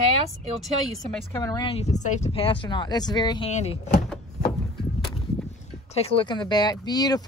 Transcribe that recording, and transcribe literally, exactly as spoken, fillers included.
Pass, it'll tell you somebody's coming around you if it's safe to pass or not. That's very handy. Take a look in the back. Beautiful.